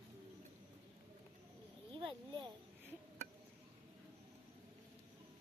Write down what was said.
ലൈവല്ലേ?